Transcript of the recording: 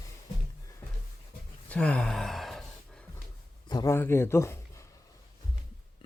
자, 다락에도.